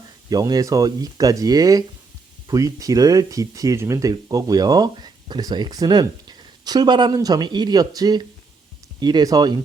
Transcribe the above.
0에서 2까지의 vt를 dt 해주면 될 거고요. 그래서 x는 출발하는 점이 1이었지. 1에서.